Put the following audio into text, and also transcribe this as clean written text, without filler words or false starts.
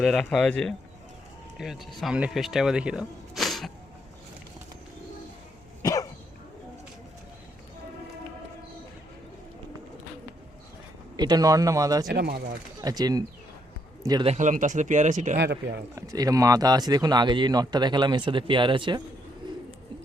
রাখা আছে, ঠিক আছে। সামনে ফেসটা একবার দেখিয়ে দাও। এটা নর না মাদা আছে? এটা মাদা আছে। আচ্ছা, যেটা দেখালাম তার সাথে পেয়ার আছে এটা? হ্যাঁ, এটা পেয়ার আছে। আচ্ছা, এটা মাদা আছে। দেখুন, আগে যে নটটা দেখালাম এর সাথে পেয়ার আছে।